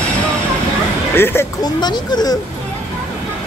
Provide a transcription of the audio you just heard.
こんなに来る？